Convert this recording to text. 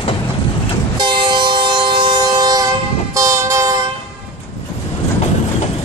(no speech)